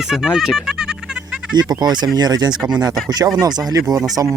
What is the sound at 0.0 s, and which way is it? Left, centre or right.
Music, centre.